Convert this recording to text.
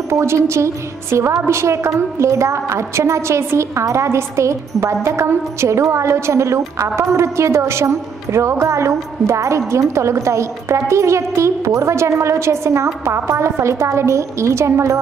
పూజించి శివాభిషేకం లేదా అర్చన చేసి ఆరాధిస్తే బద్ధకం, చెడు ఆలోచనలు, అపమృత్యు దోషం, రోగాలు, దారిద్ర్యం తొలగుతాయి. ప్రతి వ్యక్తి పూర్వజన్మలో చేసిన పాపాల ఫలితాలనే ఈ జన్మలో.